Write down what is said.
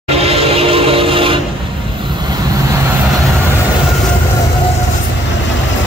(no speech)